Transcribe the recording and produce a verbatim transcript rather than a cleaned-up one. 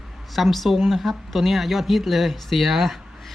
ซัมซุงนะครับ ตัวเนี้ยยอดฮิตเลยเสีย